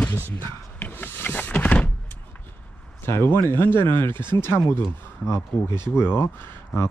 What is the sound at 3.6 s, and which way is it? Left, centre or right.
Speech, left.